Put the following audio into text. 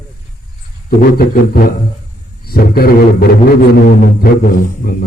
ತಗೊಳ್ತಕ್ಕಂಥ ಸರ್ಕಾರಗಳು ಬರ್ಬೋದು ಅನ್ನುವಂಥದ್ದು ನನ್ನ.